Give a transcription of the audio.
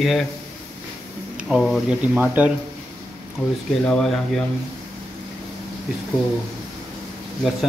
है और ये टमाटर, और इसके अलावा यहाँ ये हम इसको लहसुन।